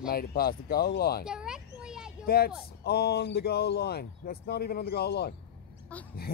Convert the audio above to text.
Made it past the goal line. Directly at your That's foot. On the goal line. That's not even on the goal line.